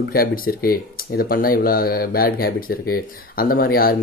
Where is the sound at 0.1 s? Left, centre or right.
Left.